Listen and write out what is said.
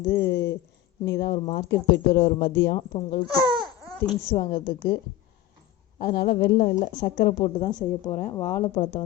இன்றைக்கி தான் ஒரு மார்க்கெட் போயிட்டு வர ஒரு மதியம் பொங்கலுக்கு திங்ஸ் வாங்குறதுக்கு. அதனால் வெல்லம் இல்லை, சர்க்கரை போட்டு தான் செய்ய போகிறேன். வாழைப்பழத்தை.